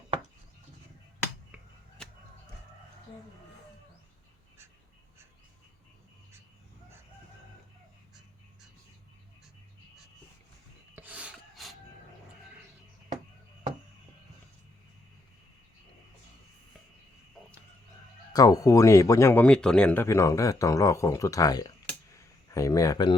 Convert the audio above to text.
เก้าคู่นี่บ่ยังบ่มีตัวเน้นเด้อพี่น้องเด้อต้องรอโค้งสุดท้าย ให้แม่เพิ่น